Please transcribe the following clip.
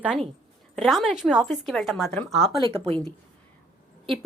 కానీ రామలక్ష్మి ఆఫీస్కి వెళ్ళటం మాత్రం ఆపలేకపోయింది.